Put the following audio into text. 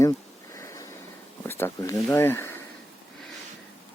Ось так виглядає.